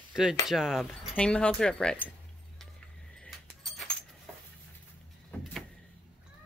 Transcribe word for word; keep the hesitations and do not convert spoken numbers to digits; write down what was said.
Good job. Hang the halter upright.